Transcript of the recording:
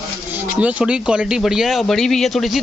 ये थोड़ी क्वालिटी बढ़िया है और बड़ी भी है थोड़ी सी।